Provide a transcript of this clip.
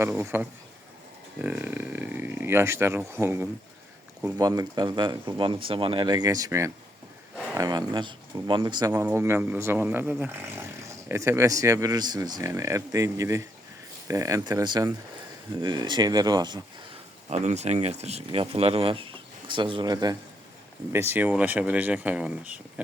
Ufak, yaşları olgun, kurbanlıklarda kurbanlık zamanı ele geçmeyen hayvanlar. Kurbanlık zamanı olmayan zamanlarda da ete besleyebilirsiniz. Yani etle ilgili de enteresan şeyleri var. Adını sen getir. Yapıları var. Kısa sürede besiye ulaşabilecek hayvanlar.